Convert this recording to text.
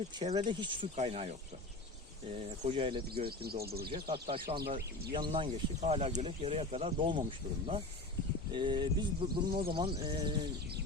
Çevrede hiç su kaynağı yoktu. Kocaeli göletini dolduracak. Hatta şu anda yanından geçtik. Hala gölet yarıya kadar dolmamış durumda. Biz bunun o zaman